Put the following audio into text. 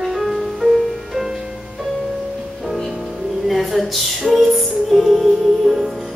Never treats me.